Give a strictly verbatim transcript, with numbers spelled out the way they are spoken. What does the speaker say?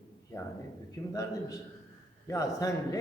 Yani hükümdar demiş. Ya sen